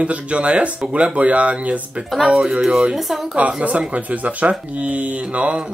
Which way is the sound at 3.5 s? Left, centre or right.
Right.